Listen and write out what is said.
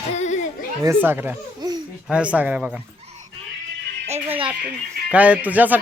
हे सागऱ्या, हाय सागऱ्या बघा. हे बघा आपण. काय तुझ्यासाठी.